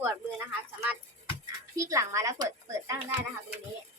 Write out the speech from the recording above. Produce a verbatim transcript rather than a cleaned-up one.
วดมือนะคะ สามารถ พลิกหลังมาแล้วเปิดเปิดตั้งได้นะคะ ตรงนี้